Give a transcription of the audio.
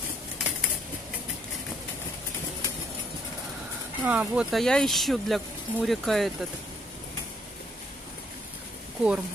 А, вот, а я ищу для Мурика этот корм.